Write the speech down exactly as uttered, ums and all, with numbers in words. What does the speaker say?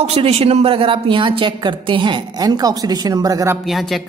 Oxidation number अगर आप यहाँ चेक करते हैं, एन का ऑक्सीडेशन नंबर अगर आप यहाँ चेक।